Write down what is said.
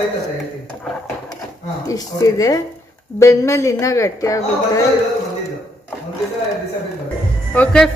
ಇಷ್ಟಿದೆ, ಬೆಂದ್ಮೇಲೆ ಇನ್ನೂ ಗಟ್ಟಿ ಆಗುತ್ತೆ. ಓಕೆ.